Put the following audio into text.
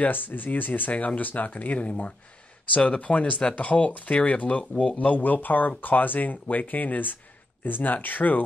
Just as easy as saying, I'm just not going to eat anymore. So the point is that the whole theory of low willpower causing weight gain is not true.